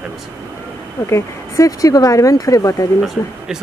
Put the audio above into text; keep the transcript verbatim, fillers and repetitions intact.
Okay, सेफ्टीको बारेमा पनि थोरै बताइदिनुहोस् न।